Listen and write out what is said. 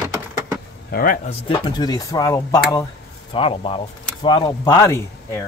All right, let's dip into the throttle body area.